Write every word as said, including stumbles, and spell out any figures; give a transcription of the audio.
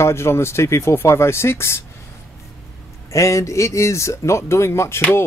Charge it on this T P four five oh six, and it is not doing much at all.